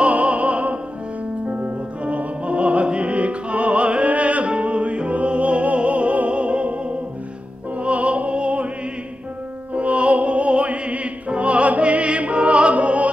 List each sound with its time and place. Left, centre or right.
0.0 s opera: right
1.5 s music: right
9.8 s opera: right